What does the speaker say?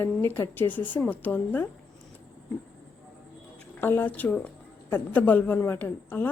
అన్నీ కట్ చేసేసి మొత్తం అంతా అలా పెద్ద బల్బ్ అనమాట. అలా.